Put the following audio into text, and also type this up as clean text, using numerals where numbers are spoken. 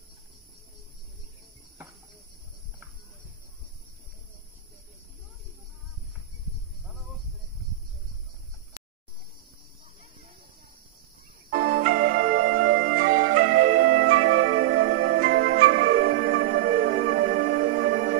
(no speech)